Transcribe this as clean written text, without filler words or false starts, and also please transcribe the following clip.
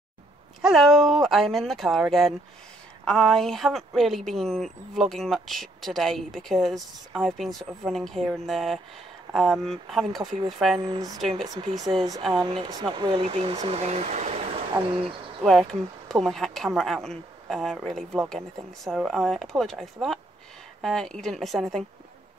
Hello, I'm in the car again. I haven't really been vlogging much today because I've been sort of running here and there, having coffee with friends, doing bits and pieces, and it's not really been something where I can pull my camera out and really vlog anything, so I apologise for that. You didn't miss anything.